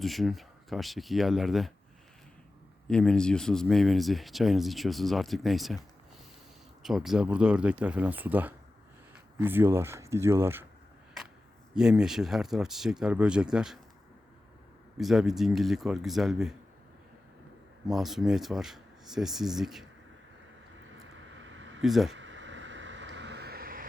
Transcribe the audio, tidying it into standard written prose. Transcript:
Düşünün. Karşıdaki yerlerde yemeğinizi yiyorsunuz, meyvenizi, çayınızı içiyorsunuz artık neyse. Çok güzel. Burada ördekler falan suda yüzüyorlar, gidiyorlar. Yemyeşil, her taraf çiçekler, böcekler. Güzel bir dingillik var, güzel bir masumiyet var, sessizlik. Güzel.